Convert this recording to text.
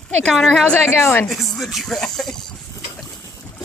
Hey Connor, how's that going? Is the drag.